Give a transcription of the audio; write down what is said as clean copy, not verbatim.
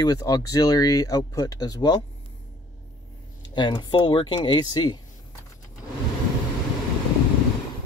With auxiliary output as well, and full working AC.